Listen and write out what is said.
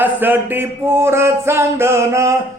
सटीपूर चांदन.